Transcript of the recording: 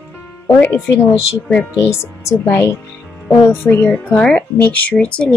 Or if you know a cheaper place to buy oil for your car, make sure to leave